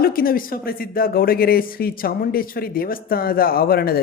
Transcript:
ತಾಲೂಕಿನ ವಿಶ್ವಪ್ರಸಿದ್ಧ ಗೌಡಗೆರೆ ಶ್ರೀ ಚಾಮುಂಡೇಶ್ವರಿ ದೇವಸ್ಥಾನದ ಆವರಣದಲ್ಲಿ.